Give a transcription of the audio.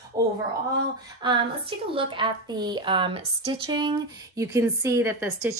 Overall, let's take a look at the stitching. You can see that the stitching